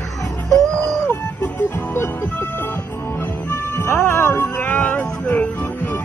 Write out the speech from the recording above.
Oh, yes, baby.